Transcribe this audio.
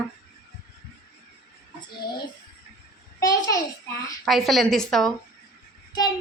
పైసలు ఇస్తా. పైసలు ఎంత ఇస్తావు? 10.